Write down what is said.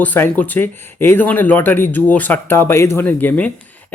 Sign করছে, এই ধরনের লটারি, জুয়ো, সাট্টা বা এই ধরনের গেমে।